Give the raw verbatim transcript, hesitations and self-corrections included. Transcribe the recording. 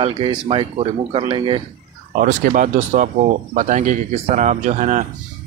के इस माइक को रिमूव कर लेंगे और उसके बाद दोस्तों आपको बताएंगे कि किस तरह आप जो है ना।